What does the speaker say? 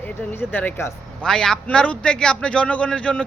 এটা নিজের দ্বারাই কাজ। ভাই, আপনার উদ্যোগে আপনি জনগণের জন্য।